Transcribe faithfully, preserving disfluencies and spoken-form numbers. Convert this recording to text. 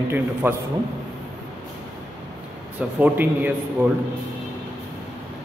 Entering the first room. It's a fourteen years old.